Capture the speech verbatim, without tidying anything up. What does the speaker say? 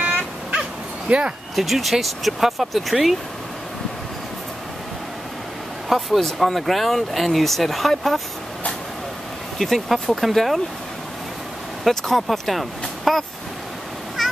Yeah. Did you chase Puff up the tree? Puff was on the ground and you said, "Hi, Puff." Do you think Puff will come down? Let's call Puff down. Puff!